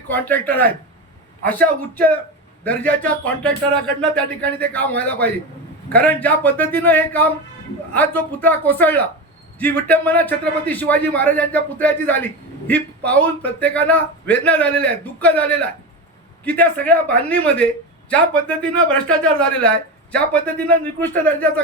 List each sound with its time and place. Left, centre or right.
0.1 s a man's voice: centre